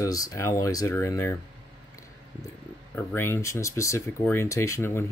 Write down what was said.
Those alloys that are in there, they're arranged in a specific orientation that when